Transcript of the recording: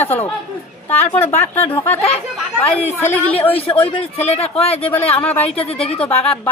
চলো। তারপরে বাঘটা ঢোকাতে ওই ছেলেগুলি ওই বাড়ির ছেলেটা কয় যে বলে আমার বাড়িটাতে দেখি তো বাঘ।